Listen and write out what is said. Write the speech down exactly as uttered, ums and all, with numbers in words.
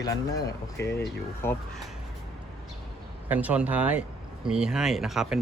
Runner โอเค อยู่ครบ กันชนท้ายมีให้นะครับเป็น